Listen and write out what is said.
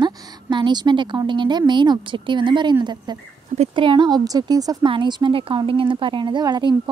Management അക്കൗണ്ടിങ്ങിന്റെ main objective എന്ന് പറയുന്നത്. അപ്പോൾ ഇത്രയാണ് objectives of management accounting എന്ന് പറയുന്നത്. വളരെ.